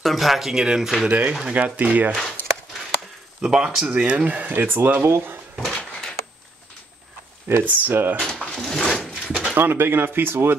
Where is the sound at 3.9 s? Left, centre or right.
Right.